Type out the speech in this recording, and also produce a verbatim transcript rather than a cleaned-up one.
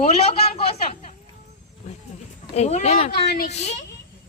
భూలోకం కోసం, భూలోకానికి.